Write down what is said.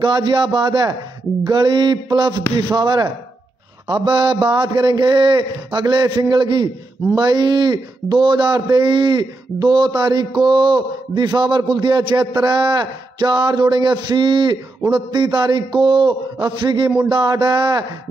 गाजियाबाद है, गली प्लस दिसावर है। अब बात करेंगे अगले सिंगल की। मई 2023 2 तारीख को दिसावर खुलती है 76 है, 4 जोड़ेंगे 80। 29 तारीख को 80 की मुंडा 8 है।